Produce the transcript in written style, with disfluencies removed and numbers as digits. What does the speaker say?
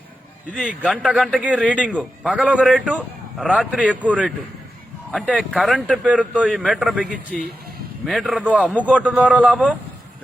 ఇది గంట గంటకి రీడింగు, పగలొక రేటు, రాత్రి ఎక్కువ రేటు. అంటే కరెంటు పేరుతో ఈ మీటర్ బిగించి మీటర్ ద్వారా అమ్ముకోవటం ద్వారా లాభం.